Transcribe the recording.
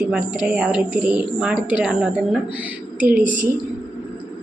ಮಾಡ್ತೀರಾ, ಯಾವ ರೀತಿ ಮಾಡ್ತೀರಾ ಅನ್ನೋದನ್ನು ತಿಳಿಸಿ.